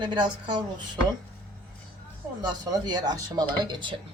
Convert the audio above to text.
Biraz kavrulsun. Ondan sonra diğer aşamalara geçelim.